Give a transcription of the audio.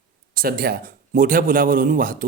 सध्या मोठ्या पुलावरून वाहतूक.